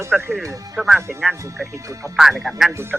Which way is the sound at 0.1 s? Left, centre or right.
Centre.